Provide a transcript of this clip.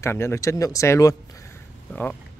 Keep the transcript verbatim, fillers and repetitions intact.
Cảm nhận được chất lượng xe luôn. Đó.